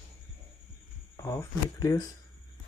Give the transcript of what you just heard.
of nucleus.